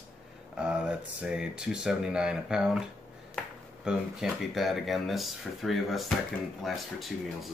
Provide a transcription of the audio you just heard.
That's a $2.79 a pound. Boom, can't beat that. Again, this for three of us, that can last for two meals.